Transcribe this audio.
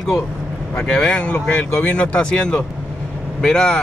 Algo para que vean lo que el gobierno está haciendo. Mira.